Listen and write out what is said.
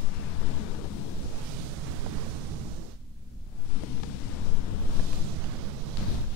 (no speech)